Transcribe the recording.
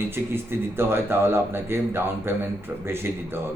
নিচে কিস্তি দিতে হয়, তাহলে আপনাকে ডাউন পেমেন্ট বেশি দিতে হবে।